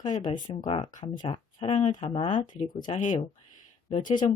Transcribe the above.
축하의 말씀과 감사, 사랑을 담아 드리고자 해요. 며칠 전.